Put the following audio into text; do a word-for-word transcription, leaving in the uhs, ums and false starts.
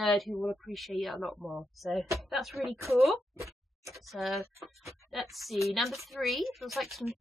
Nerd who will appreciate it a lot more. So that's really cool. So let's see, number three feels like some.